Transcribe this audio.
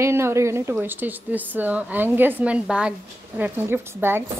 In our unit we stitch this engagement bag, return gifts bags.